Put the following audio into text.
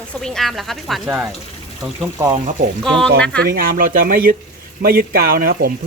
Swing arm เหรอคะพี่ขวัญ ใช่ตรงช่วงกองครับผม กองนะคะ swing arm เราจะไม่ยึดกาวนะครับผม